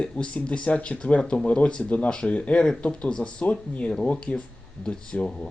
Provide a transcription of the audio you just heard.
У 74 році до нашої ери, тобто за сотні років до цього.